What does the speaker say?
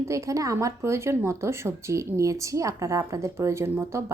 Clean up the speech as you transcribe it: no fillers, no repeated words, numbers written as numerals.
কিন্তু এখানে আমার প্রয়োজন মতো সবজি নিয়েছি, আপনারা আপনাদের প্রয়োজন মতো।